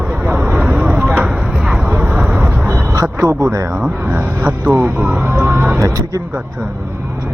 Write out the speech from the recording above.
핫도그네요. 네, 핫도그, 네, 튀김 같은.